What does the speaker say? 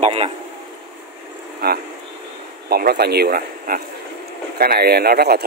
Bông nè, bông rất là nhiều nè. Cái này nó rất là thơm.